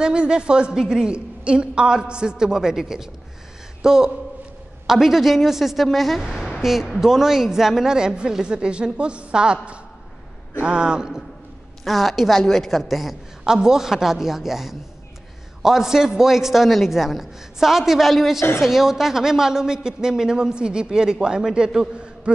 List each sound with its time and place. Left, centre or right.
0.0 s a woman's voice: centre
11.8 s a man's voice: centre; by 22.3 s right